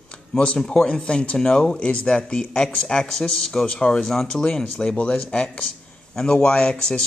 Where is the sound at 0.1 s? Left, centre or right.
Centre.